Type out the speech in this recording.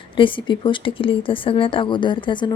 Recipe post केली तर सगळ्यात अगोदर त्याचं.